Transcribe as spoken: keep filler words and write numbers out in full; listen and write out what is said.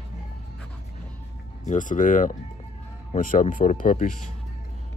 Yesterday, I went shopping for the puppies.